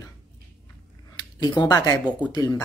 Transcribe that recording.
Li gon bagay bò kote l m.